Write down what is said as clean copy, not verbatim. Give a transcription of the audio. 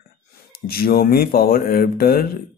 Xiaomi power adapter.